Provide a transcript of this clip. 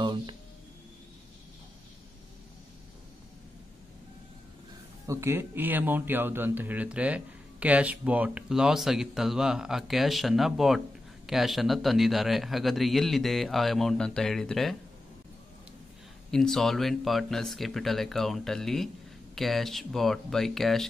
Okay, ಈ amount ಯಾವುದು ಅಂತ ಹೇಳಿದರೆ cash bot, loss ಆಗಿತ್ತಲ್ವಾ, ಆ ಕ್ಯಾಶನ್ನು ಬಾಟ್, ಕ್ಯಾಶನ್ನು ತಂದಿದ್ದಾರೆ. ಹಾಗಾದರೆ ಎಲ್ಲಿದೆ ಆ ಅಮೌಂಟ್ ಅಂತ ಹೇಳಿದರೆ insolvent partners capital ಅಕೌಂಟಲ್ಲಿ cash bought by cash.